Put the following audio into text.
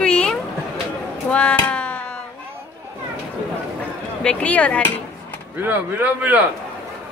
Cream. Wow. Bekliyor Ali. Bilan, bilan, bilan.